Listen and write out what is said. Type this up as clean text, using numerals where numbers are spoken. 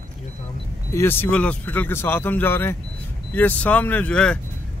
ये civil hospital के साथ हम जा रहे हैं। ये सामने जो है।